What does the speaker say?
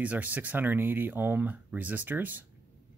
These are 680 ohm resistors.